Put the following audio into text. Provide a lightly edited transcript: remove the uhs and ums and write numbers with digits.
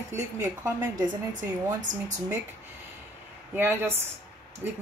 Leave me a comment if there's anything you want me to make. Yeah, just leave